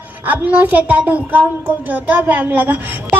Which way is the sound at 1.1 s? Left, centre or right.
Right.